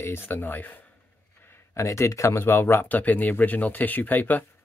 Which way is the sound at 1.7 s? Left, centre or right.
Left.